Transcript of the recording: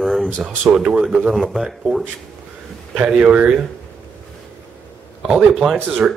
Room. There's also a door that goes out on the back porch, patio area. All the appliances are